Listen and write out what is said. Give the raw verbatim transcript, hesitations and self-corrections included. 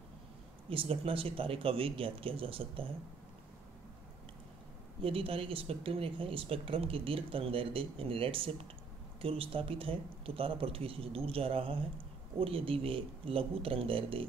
इस घटना से तारे का वेग ज्ञात किया जा सकता है। यदि तारे की स्पेक्ट्रम रेखाएं स्पेक्ट्रम के दीर्घ तरंगदैर्ध्य यानी रेड शिफ्ट की ओर विस्थापित हैं तो तारा पृथ्वी से दूर जा रहा है, और यदि वे लघु तरंगदैर्ध्य।